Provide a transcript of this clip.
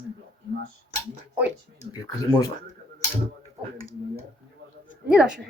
Oj, Piłka nie można. Nie da się.